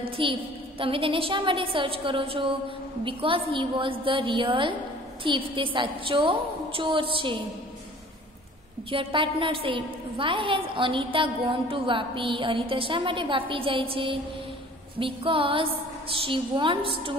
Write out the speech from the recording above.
Thief. તમે તેને શા માટે સર્ચ કરો છો? Because he was the real thief. તે સાચો ચોર છે. Your partner say, "Why has Anita gone to Vapi?" Anita શા માટે વાપી જાય છે? Because she wants to